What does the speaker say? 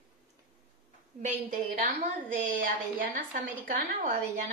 20 gramos de avellanas americanas o avellanas.